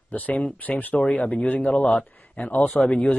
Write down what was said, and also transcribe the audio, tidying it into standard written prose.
The same story. I've been using that a lot. And also I've been using